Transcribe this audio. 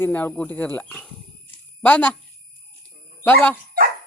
പിന്നെ അവൾ കൂട്ടി കയറില്ല. ബാ എന്നാ, ബാ ബാ.